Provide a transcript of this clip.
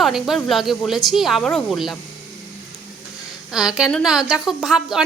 অনেকবার ব্লগে বলেছি, আবারও বললাম। কেননা দেখো,